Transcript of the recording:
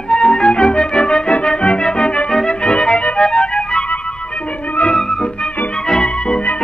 (no speech)